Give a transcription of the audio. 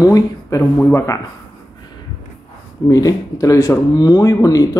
Muy, pero muy bacano. Miren, un televisor muy bonito.